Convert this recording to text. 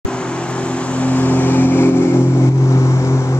(no speech)